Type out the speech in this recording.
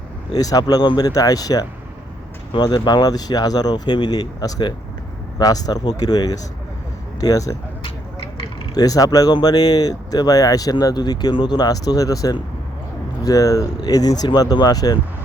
এই সাপ্লাই কোম্পানিতে আইসা আমাদের বাংলাদেশি হাজারো ফ্যামিলি আজকে রাস্তার ফকির হয়ে গেছে, ঠিক আছে। তো এই সাপ্লাই কোম্পানিতে ভাই আইসেন না, যদি কেউ নতুন আসতে চাইতেছেন যে এজেন্সির মাধ্যমে আসেন।